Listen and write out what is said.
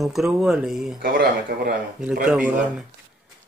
Укрывали и... Коврами, коврами. Или Пробило. Коврами.